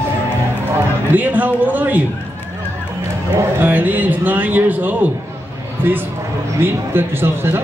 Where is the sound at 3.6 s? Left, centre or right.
Right.